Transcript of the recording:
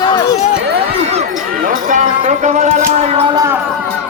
లోకం తూకబడాలా ఇవాళ.